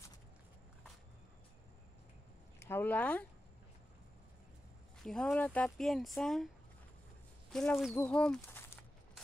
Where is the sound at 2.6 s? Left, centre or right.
Centre.